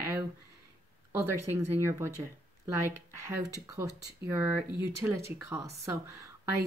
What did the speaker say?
Out other things in your budget, like how to cut your utility costs. So I